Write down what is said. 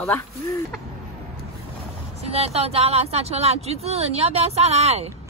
好吧。现在到家了，下车了。橘子，你要不要下来？